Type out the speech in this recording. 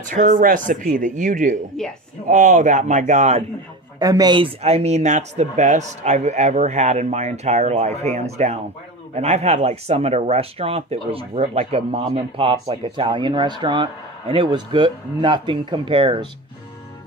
It's her recipe that you do. Yes. Oh, that, my God. Amazing. I mean, that's the best I've ever had in my entire life, hands down. And I've had like some at a restaurant that was like a mom and pop, like Italian restaurant, and it was good. Nothing compares.